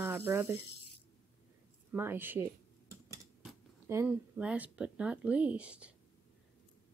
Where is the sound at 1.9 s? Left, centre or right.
Centre.